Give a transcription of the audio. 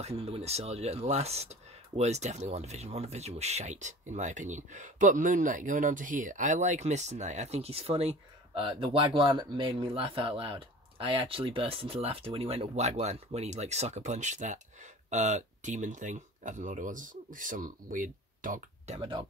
And the Winter Soldier. And last was definitely WandaVision. WandaVision was shite, in my opinion. But Moon Knight, going on to here. I like Mr. Knight. I think he's funny. The Wagwan made me laugh out loud. I actually burst into laughter when he went Wagwan, when he, like, sucker punched that demon thing. I don't know what it was. Some weird dog, demodog.